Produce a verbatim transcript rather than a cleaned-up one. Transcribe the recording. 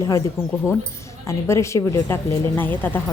हळदी कुंकू होऊन आणि बरेचसे व्हिडिओ टाकलेले नाही आहेत आता.